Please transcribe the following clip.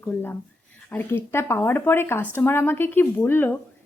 করলাম। আর কেকটা পাওয়ার পরে কাস্টমার আমাকে কি বলল।